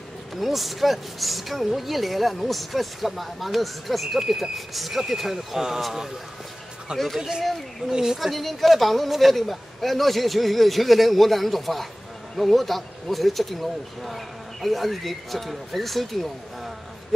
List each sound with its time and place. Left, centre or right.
0.4 s a woman's voice: centre
7.2 s speech: centre
8.2 s a woman's voice: centre